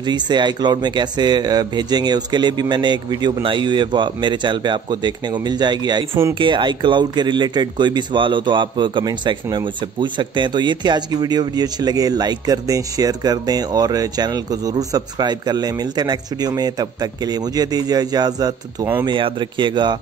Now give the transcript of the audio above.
से iCloud में कैसे भेजेंगे उसके लिए भी मैंने एक वीडियो बनाई हुई है, वो मेरे चैनल पे आपको देखने को मिल जाएगी। आईफोन के iCloud के रिलेटेड कोई भी सवाल हो तो आप कमेंट सेक्शन में मुझसे पूछ सकते हैं। तो ये थी आज की वीडियो। वीडियो अच्छी लगे लाइक कर दें, शेयर कर दें और चैनल को ज़रूर सब्सक्राइब कर लें। मिलते हैं नेक्स्ट वीडियो में, तब तक के लिए मुझे दीजिए इजाज़त। दुआओं में याद रखिएगा।